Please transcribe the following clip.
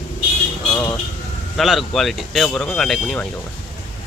நல்லாயிருக்கும் குவாலிட்டி. தேவைப்படுறவங்க கான்டாக்ட் பண்ணி வாங்கிக்கோங்க.